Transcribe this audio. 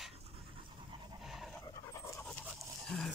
So.